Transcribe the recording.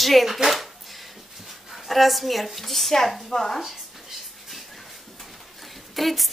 Джемпер. Размер 52. 30.